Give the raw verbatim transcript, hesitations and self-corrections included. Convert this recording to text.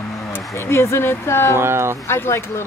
Isn't it though? Wow. I'd like a little.